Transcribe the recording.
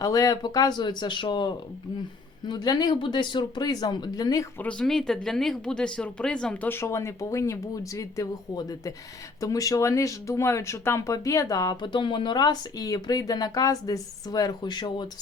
Але показується, що ну, для них буде сюрпризом, для них, розумієте, для них буде сюрпризом то, що вони повинні будуть звідти виходити. Тому що вони ж думають, що там победа, а потім воно раз — і прийде наказ десь зверху, що от.